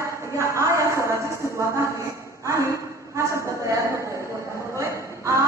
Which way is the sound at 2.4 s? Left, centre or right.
Right.